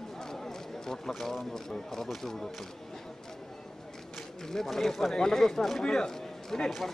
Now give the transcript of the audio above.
కోట్ల కావాలని వస్తుంది, తర్వాత వచ్చేది వస్తుంది.